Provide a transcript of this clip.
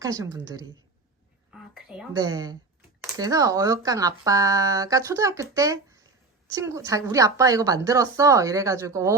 하신 분들이. 아, 그래요? 네. 그래서 어역강 아빠가 초등학교 때 친구, 우리 아빠 이거 만들었어. 이래가지고,